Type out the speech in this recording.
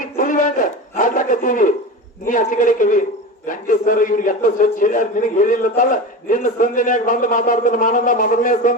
ತುಳಿವಂಗ ಹಾಡ್ಲಾಕತ್ತೀವಿ. ನೀ ಆಚೆ ಕಡೆ ಕವಿ ಗಂಟೆ ಸರ್ ಇವ್ರಿಗೆ ಎತ್ತ ಸ್ವಚ್ಛ ಹೇಳ್ಯಾರ, ನಿನಗೆ ಹೇಳಿಲ್ಲ ತಲ್ಲ. ನಿನ್ನ ಸಂದಿನ್ಯಾಗ ಬಂದು ಮಾತಾಡ್ತಾನೆ ಮಾನಂದ ಮೊದಲನೇ ಸಂದ.